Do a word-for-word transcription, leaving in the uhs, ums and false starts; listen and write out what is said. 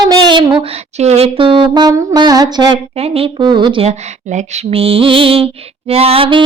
మేము చేతుమమ్మ చక్కని పూజ లక్ష్మీ రావే.